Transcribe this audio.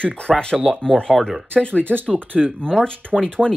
Should crash a lot more harder. Essentially, just look to March 2020.